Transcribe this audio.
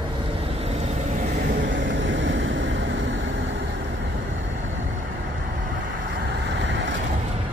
(no speech)